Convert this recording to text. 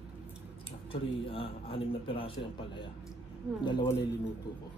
Actually, 6 na piraso yung ampalaya. Dalawa lang yung linuto ko.